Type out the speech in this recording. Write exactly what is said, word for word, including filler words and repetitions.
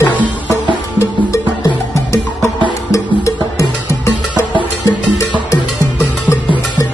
(no speech)